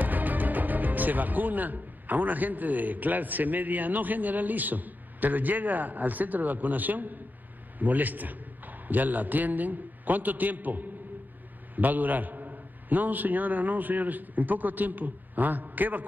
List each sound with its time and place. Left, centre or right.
0.0 s a man's voice: right